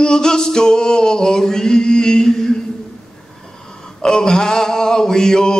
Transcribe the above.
The story of how we